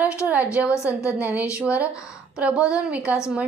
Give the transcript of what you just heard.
महाराष्ट्र राज्य व संत ज्ञानेश्वर प्रबोधन विकास मंडळ.